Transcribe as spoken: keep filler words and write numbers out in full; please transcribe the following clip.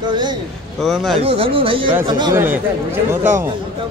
Todo bien. Todo nice. Salud, salud, ahí. Gracias, ¿cómo estamos?